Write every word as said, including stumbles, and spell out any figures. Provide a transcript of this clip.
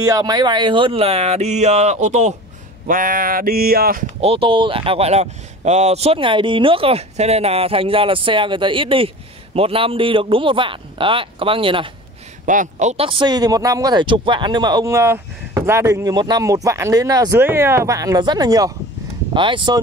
Máy bay hơn là đi uh, ô tô. Và đi uh, ô tô à, gọi là uh, suốt ngày đi nước thôi. Thế nên là thành ra là xe người ta ít đi. Một năm đi được đúng một vạn. Đấy, các bác nhìn này. Vâng, ông taxi thì một năm có thể chục vạn, nhưng mà ông uh, gia đình thì một năm một vạn đến uh, dưới vạn là rất là nhiều. Đấy, sơn.